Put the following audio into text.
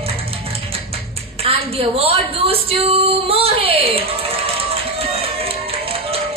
And the award goes to Mohit.